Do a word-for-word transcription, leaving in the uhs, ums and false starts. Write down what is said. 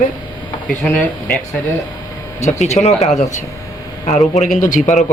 পেছনে ব্যাক সাইডে। আচ্ছা, পিছনেও কাজ আছে, আর উপরে কিন্তু জিপারও।